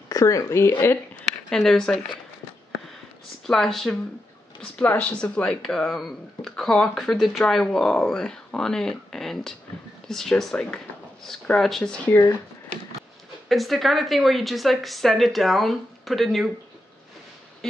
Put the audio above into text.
Currently it, and there's like splashes of like caulk for the drywall on it, and it's just like scratches here. It's the kind of thing where you just like sand it down, put a new,